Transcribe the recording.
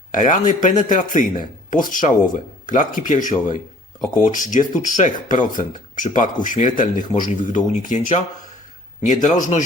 Rany penetracyjne, postrzałowe klatki piersiowej, około 33% przypadków śmiertelnych możliwych do uniknięcia. Niedrożność.